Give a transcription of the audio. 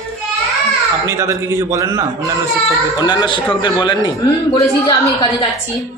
আপনি তাদেরকে কিছু বলেন না অন্যান্য শিক্ষকদের? অন্যান্য শিক্ষকদের বলেননি? বলেছি যে আমি এই কাজে যাচ্ছি।